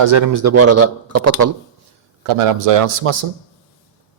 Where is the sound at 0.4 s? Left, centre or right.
Right.